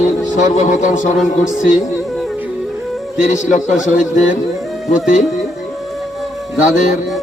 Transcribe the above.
সর্বপ্রথম স্মরণ করছি 30 লক্ষ শহীদদের প্রতি, যাদের।